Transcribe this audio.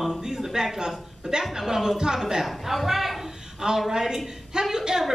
These are the backdrops, but that's not what I'm going to talk about. All right. All righty. Have you ever